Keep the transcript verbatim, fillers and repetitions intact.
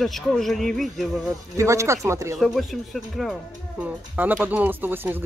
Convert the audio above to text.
Очков уже не видела. Ты в очках смотрела? сто восемьдесят грамм. Ну, она подумала сто восемьдесят.